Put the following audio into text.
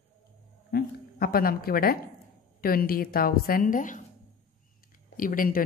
അപ്പം നമുക്കിവിടെ 20,000, ഇവിടെ.